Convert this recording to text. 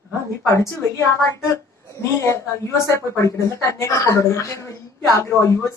നീ പഠിച്ച് വലിയ ആളായിട്ട് നീ USA പോയി പഠിക്കണം, എന്നിട്ട് എന്നെ കൂടെ കൊണ്ടുപോകണം. എന്റെ ഒരു വലിയ ആഗ്രഹം US.